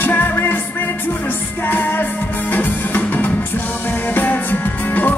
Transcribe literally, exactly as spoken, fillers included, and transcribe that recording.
Carries me to the skies. Tell me that you.